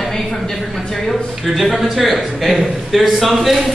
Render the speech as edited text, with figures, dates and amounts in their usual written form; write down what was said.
Made from different materials? They're different materials, okay? There's something.